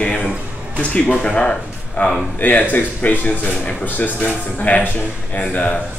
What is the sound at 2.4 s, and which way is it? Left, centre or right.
Speech, left.